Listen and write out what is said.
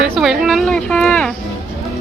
สวยๆทั้งนั้นเลยค่ะ